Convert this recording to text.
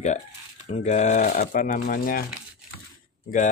Nggak apa namanya, nggak.